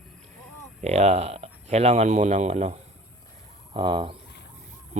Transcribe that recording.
Kaya kailangan mo ng ano,